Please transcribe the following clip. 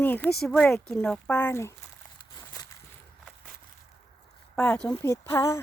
นี่คือสิบ่ได้กินดอกป้านี่ ป้าสมพิษพา